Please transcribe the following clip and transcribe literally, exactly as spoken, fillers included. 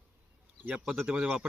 या पद्धतीमध्ये वापर.